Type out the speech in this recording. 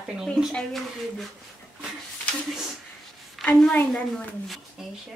Wait, I will read it. Unwind, unwind. Are you sure?